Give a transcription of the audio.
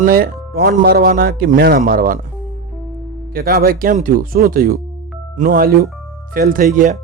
ને ટોન મારવાના કે મેણા મારવાના? કે કા ભાઈ, કેમ થયું, શું થયું, નો હાલ્યું, ફેલ થઈ ગયા?